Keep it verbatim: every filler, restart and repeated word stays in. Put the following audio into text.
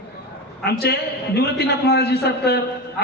आमचे निवृत्तीनाथ महाराज विसरकर.